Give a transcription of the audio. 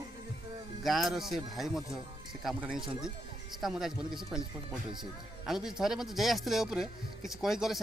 ଗାଁର ସେ ଭାଇ ମଧ୍ୟ ସେ କାମଟା ନେଇଛନ୍ତି। ସେ କାମଟା ଆଜି ପର୍ଯ୍ୟନ୍ତ କିଛି ପେଣ୍ଡିଂ ରହିଛି। ଆମେ ବି ଥରେ ମଧ୍ୟ ଯାଇ ଆସିଥିଲେ, ଉପରେ କିଛି କହିଗଲେ।